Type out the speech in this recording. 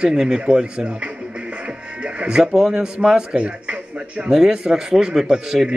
Кольцами. Заполнен смазкой на весь срок службы подшипника.